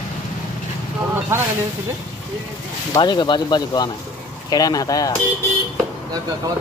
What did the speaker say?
खाना खाने से बाजू के बाजू बाजू गाँव में खेड़ा में आता है।